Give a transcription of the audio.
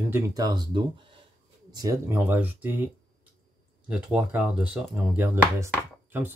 Une demi-tasse d'eau tiède, mais on va ajouter le 3/4 de ça, mais on garde le reste comme ça.